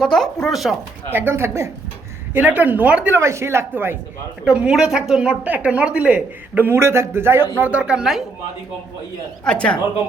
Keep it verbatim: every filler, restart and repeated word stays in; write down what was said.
কত? পনেরোশো। একদম থাকবে। এটা একটা নর দিলে ভাই সেই লাগতো ভাই, একটা মুড়ে থাকতো নটটা, একটা নর দিলে একটা মুড়ে থাকতো। যাই হোক, নর দরকার নাই। মাদি কম ইয়া। আচ্ছা। নর কম।